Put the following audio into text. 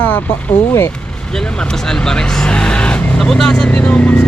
Uwi? Diyan lang Marcos Alvarez. Nabutasan din ako, Pops.